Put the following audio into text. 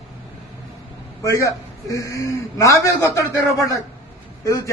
పైగా నా మీదకి వస్తాడు తిరగబడ్డా. ఏదో.